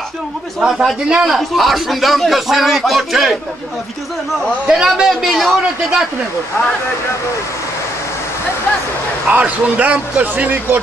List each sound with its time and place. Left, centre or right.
0.6 s a man's voice: centre
4.6 s a man's voice: centre
9.3 s speech: right